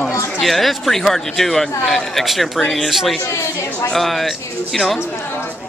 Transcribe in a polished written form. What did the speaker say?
Yeah, that's pretty hard to do extemporaneously. You know.